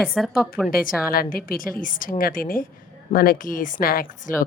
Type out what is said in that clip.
పెసరపప్పు ఉంటే చాలండి, పిల్లలు ఇష్టంగా తినే మనకి స్నాక్స్లో.